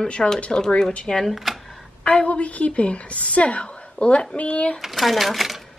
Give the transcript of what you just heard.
Charlotte Tilbury, which again, I will be keeping. So let me kind of